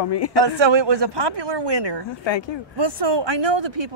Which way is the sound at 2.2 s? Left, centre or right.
Left.